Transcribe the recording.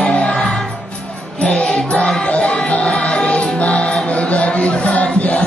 Che guarda il mare in mano da chi fa.